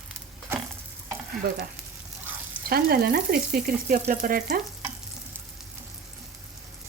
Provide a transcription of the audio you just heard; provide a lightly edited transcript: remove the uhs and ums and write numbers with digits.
बघा, छान झाला ना क्रिस्पी क्रिस्पी आपला पराठा.